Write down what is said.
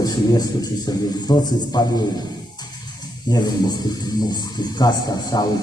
30 czy 40 w nocy wpadły, nie wiem, bo w tych kaskach całych.